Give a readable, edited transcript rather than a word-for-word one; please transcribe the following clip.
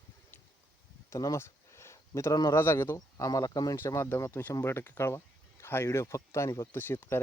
तर मित्रांनो, रजा घेतो. आम्हाला कमेंटच्या माध्यमातून 100% कळवा. हा व्हिडिओ फक्त आणि फक्त शेतकऱ्या.